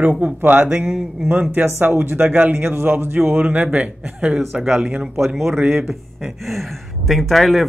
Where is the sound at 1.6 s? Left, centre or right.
Right.